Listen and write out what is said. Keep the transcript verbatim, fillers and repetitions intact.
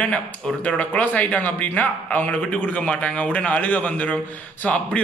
ஒருத்தரோட க்ளோஸ் ஆகிட்டாங்க அப்படின்னா அவங்கள விட்டு கொடுக்க மாட்டாங்க, உடனே அழுக வந்துடும். ஸோ அப்படி.